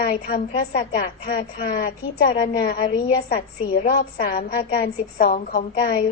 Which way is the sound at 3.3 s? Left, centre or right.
Left.